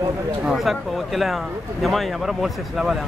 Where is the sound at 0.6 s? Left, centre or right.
Centre.